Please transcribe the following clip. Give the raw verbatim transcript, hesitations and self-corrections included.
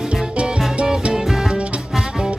(no speech)